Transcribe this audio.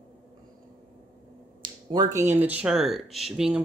Working in the church, being